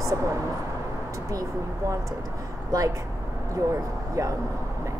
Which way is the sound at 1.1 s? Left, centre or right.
Right.